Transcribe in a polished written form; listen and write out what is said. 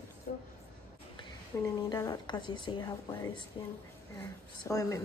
So we don't need a lot because you say you have oily skin. Yeah. So oh,